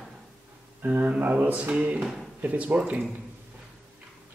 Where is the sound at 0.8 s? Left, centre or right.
Right.